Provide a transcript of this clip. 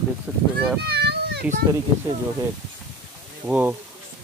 देख सकते हैं आप किस तरीके से जो है वो।